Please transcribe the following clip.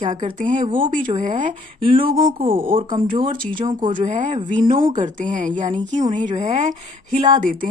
क्या करते हैं, वो भी जो है लोगों को और कमजोर चीजों को जो है विनो करते हैं, यानी कि उन्हें जो है हिला देते।